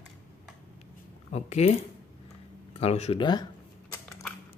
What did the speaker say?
Oke, kalau sudah.